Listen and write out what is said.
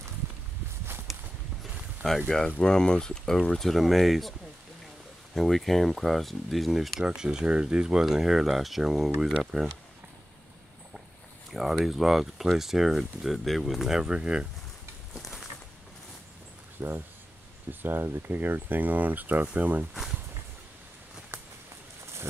Alright guys, we're almost over to the maze, and we came across these new structures here. These wasn't here last year when we was up here. All these logs placed here, they was never here. So I decided to kick everything on and start filming.